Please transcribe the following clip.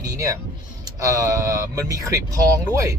นี้เนี่ย มันมีขลิบทองด้วย